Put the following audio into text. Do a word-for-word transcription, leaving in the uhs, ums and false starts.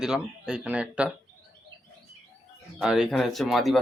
দিলাম এইখানে একটা, আর এইখানে হচ্ছে মাদি।